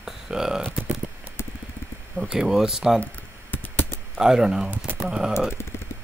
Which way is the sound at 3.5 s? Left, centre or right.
Left.